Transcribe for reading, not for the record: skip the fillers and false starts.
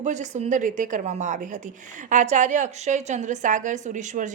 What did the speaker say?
જ સુંદર રીતે કરવામાં આવી હતી. આચાર્ય અક્ષય ચંદ્ર સાગર સુરીશ્વરજી.